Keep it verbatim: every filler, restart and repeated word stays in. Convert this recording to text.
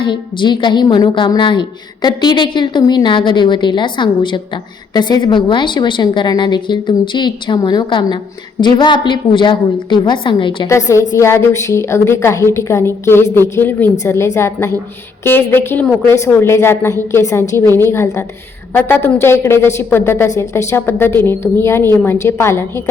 आहे, जी काही मनोकामना आहे तर ती देखील तुम्ही नागदेवतेला सांगू शकता. तसेच भगवान शिवशंकरांना देखील तुमची इच्छा मनोकामना जेव्हा आपली पूजा होईल तेव्हा सांगायची आहे. तसेच या दिवशी अगदी काही ठिकाणी केस देखील विंचरले जात नाही, केस देखील मोकळे सोडले जात नाही, केसांची वेणी घालतात. आता तुमच्या इकडे जशी पद्धत असेल तशा पद्धतीने तुम्ही या नियमांचे पालन हे.